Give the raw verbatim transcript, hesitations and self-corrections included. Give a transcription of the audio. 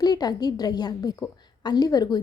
ಕಂಪ್ಲೀಟಾಗಿ ಡ್ರೈ ಆಗಬೇಕು. ಅಲ್ಲಿವರೆಗೂ.